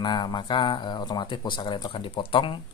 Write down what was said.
Nah, maka otomatis pulsa kalian itu akan dipotong.